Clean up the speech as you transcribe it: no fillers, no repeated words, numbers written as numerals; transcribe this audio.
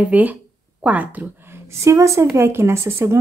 Ver 4. Se você vier aqui nessa segunda